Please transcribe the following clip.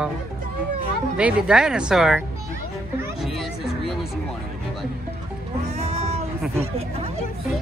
Baby dinosaur. She is as real as you want her to be, bud. Wow.